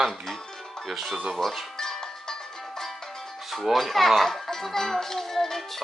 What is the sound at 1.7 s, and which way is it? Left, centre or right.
Cowbell, centre.